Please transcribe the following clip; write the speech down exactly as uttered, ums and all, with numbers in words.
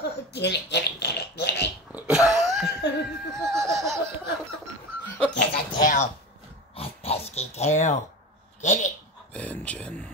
Get it, get it, get it, get it. Get the tail. That pesky tail. Get it. Vengeance.